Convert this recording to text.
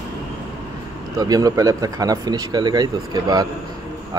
तो अभी हम लोग पहले अपना खाना फिनिश कर लेगा, तो उसके बाद।